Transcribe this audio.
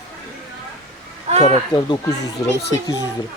Karakter 900 lira, bu 800 lira.